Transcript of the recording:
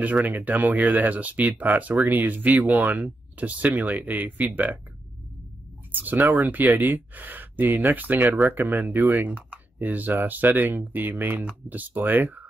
Just running a demo here that has a speed pot, so we're going to use V1 to simulate a feedback. So now we're in PID. The next thing I'd recommend doing is setting the main display.